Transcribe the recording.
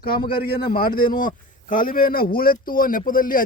ಕಾಮಗಾರಿಯನ್ನು ಮಾಡದೇನು ಕಾಲುವೆಯನ್ನು ಹೂಳೆತ್ತುವ ನೆಪದಲ್ಲಿ.